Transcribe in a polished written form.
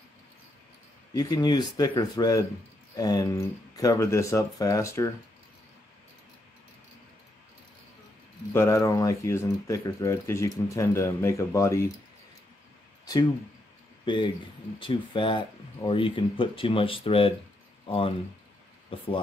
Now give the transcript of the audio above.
You can use thicker thread and cover this up faster, but I don't like using thicker thread because you can tend to make a body too big and too fat, or you can put too much thread on the fly.